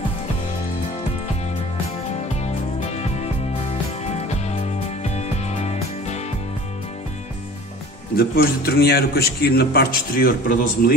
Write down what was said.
Depois de tornear o casquilho na parte exterior para 12 mm,